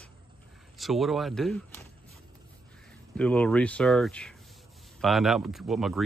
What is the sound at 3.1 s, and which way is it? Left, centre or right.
Speech, centre.